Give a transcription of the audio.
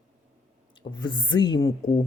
Взимку.